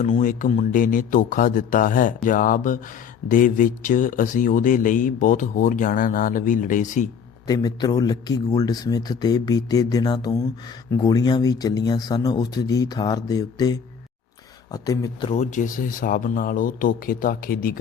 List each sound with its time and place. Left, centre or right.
0.0 s speech: left
7.4 s speech: centre; by 17.7 s left